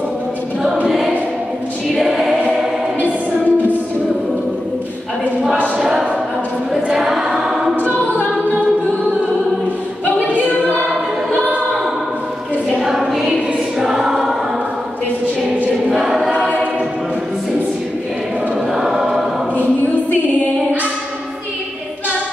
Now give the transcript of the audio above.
Lonely, been cheated, misunderstood. I've been washed up, I've been put down, told I'm no good. But with you I belong, 'cause you help me be strong. There's a change in my life since you came along. Can you see it? I can see this love.